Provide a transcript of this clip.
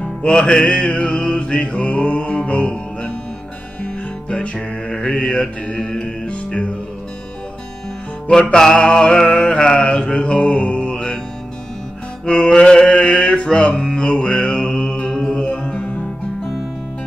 What ails thee, O Golden? Thy chariot is still. What power has withholden the way from the will?